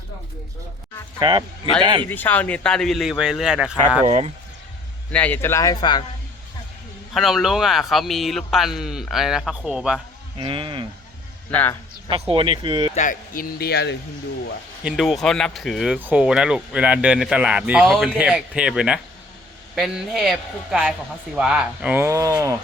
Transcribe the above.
ครับมี ตอน ด้าน นี้ที่ช่องเนต้าดวิลีไปเรื่อยนะค ครับผม เนี่ยอยากจะเล่าให้ฟัง พนมรุ้งอ่ะเขามีรูปปั้นอะไรนะพระโคปะ อืม นะ พระโคนี่คือ จากอินเดียหรือฮินดูอ่ะ ฮินดูเขานับถือโคนะลูก เวลาเดินในตลาดนี่เขาเป็นเทพเทพเลยนะ เป็นเทพคู่กายของพระศิวะ โอ้